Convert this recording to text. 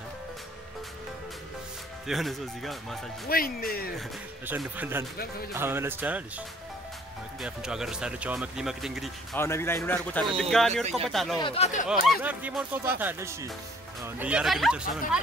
የሆነ ሰው እዚህ ጋር ማሳጅ ወይኔ። ተሸንፏል። አንድ አሁን መመለስ ይቻላል። እሺ፣ መቅዲ አፍንጫዋ ጋር ደርሳለች። አሁን መቅዲ እንግዲህ አሁን ነቢል አይኑ ላይ አድርጎታል። ድጋሚ ወድቆበታል። መቅዲ ወድቆባታል። እሺ፣ አሁን እንዲህ እያደረግን ጨርሰው ነው።